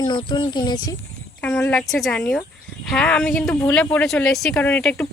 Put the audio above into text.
নতুন কিনেছি, কেমন লাগছে জানিও। হ্যাঁ, আমি কিন্তু ভুলে পরে চলে এসেছি, কারণ এটা একটু।